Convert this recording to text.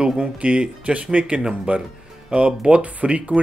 लोगों के चश्मे के नंबर बहुत फ्रीक्वेंट।